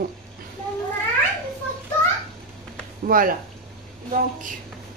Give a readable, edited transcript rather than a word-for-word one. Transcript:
Voilà. Donc.